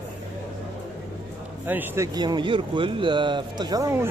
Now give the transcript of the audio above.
Annect-agi irkel ɣef ttejra.